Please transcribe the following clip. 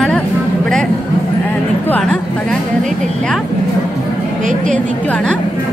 ഞങ്ങൾ ഇവിടെ നിൽക്കുവാണ്, തൊഴാൻ കയറിയിട്ടില്ല, വെയിറ്റ് ചെയ്ത് നിൽക്കുവാണ്.